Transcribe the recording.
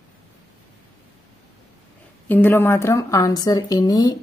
ఇందులో మాత్రం answer any.